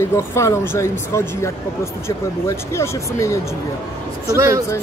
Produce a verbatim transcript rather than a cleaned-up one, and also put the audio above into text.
Go chwalą, że im schodzi jak po prostu ciepłe bułeczki. Ja się w sumie nie dziwię. Sprzedają,